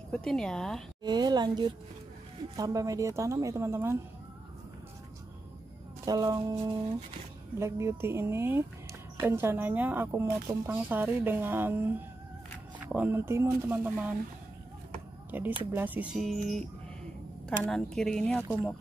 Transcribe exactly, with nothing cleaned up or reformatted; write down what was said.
Ikutin ya. Oke, lanjut tambah media tanam ya teman-teman. Telong Black Beauty ini rencananya aku mau tumpang sari dengan pohon mentimun teman-teman. Jadi sebelah sisi kanan kiri ini aku mau